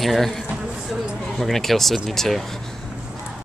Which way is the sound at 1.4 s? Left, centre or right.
Centre.